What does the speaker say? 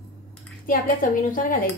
ती आपल्या चवीनुसार घालायची.